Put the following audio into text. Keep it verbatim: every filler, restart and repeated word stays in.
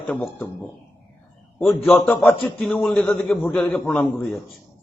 একটা বক্তব্য, ও যত পারছে তৃণমূল নেতাদেরকে ভোটের আগে প্রণাম করে যাচ্ছে।